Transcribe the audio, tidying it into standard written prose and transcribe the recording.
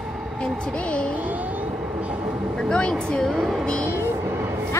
And today, we're going to the